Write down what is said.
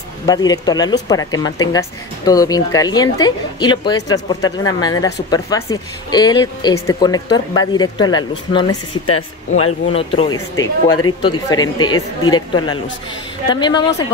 Va directo a la luz para que mantengas todo bien caliente y lo puedes transportar de una manera súper fácil. El conector va directo a la luz, no necesitas algún otro cuadrito diferente, es directo a la luz. También vamos a encontrar